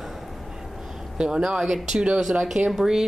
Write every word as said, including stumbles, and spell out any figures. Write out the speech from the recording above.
You know, now I get two doses that I can't breathe.